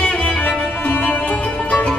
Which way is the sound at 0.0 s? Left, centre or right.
Left.